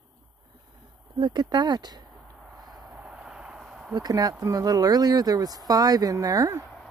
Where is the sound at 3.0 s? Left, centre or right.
Centre.